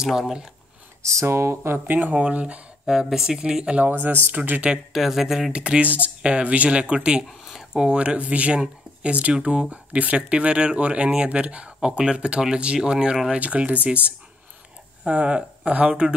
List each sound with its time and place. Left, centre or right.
0.0 s speech: centre
1.2 s speech: right
1.9 s speech: right
2.9 s speech: centre
3.8 s speech: right
4.9 s speech: centre
5.5 s speech: right
7.2 s a sound: centre
7.7 s speech: centre
13.3 s speech: right
15.0 s speech: right